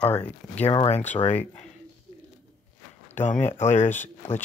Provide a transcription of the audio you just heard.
Alright, Gameranx, right? Dummy players glitch.